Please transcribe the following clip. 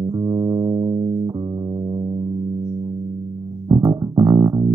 (no speech)